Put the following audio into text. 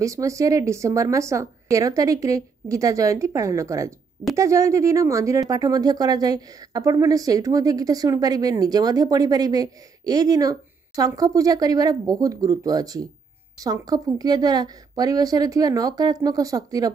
ମସିହାରେ ଡିସେମ୍ବର ମାସ 13 ତାରିଖରେ ଗୀତା ଜୟନ୍ତୀ ପାଳନ କରାଯାଏ। ଗୀତା ଜୟନ୍ତୀ ଦିନ ମନ୍ଦିରରେ ପାଠ ମଧ୍ୟ କରାଯାଏ। ଆପଣମାନେ ସେଇଠୁ ମଧ୍ୟ ଗୀତା ଶୁଣିପାରିବେ, ନିଜେ ମଧ୍ୟ ପଢ଼ିପାରିବେ। ଏଇ ଦିନ ଶଙ୍ଖ ପୂଜା କରିବାର ବହୁତ ଗୁରୁତ୍ୱ ଅଛି। ଶଙ୍ଖ ଫୁଙ୍କିବା ଦ୍ୱାରା ପରିବେଶରେ ଥିବା ନକାରାତ୍ମକ ଶକ୍ତିର।